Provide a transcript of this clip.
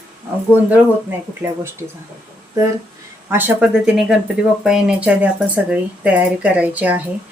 गोंधळ होत नाही कुठल्या गोष्टीचा. तर अशा पद्धतीने गणपती बाप्पा येण्याच्या आधी आपण सगळी तयारी करायची आहे.